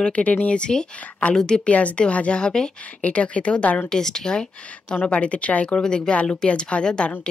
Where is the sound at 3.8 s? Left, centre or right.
Centre.